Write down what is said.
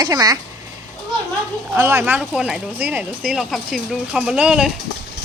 ใช่ไหม อร่อยมากทุกคน อร่อยมากทุกคนไหนดูซิไหนดูซิลองคำชิมดูคำเบลเลอร์เลย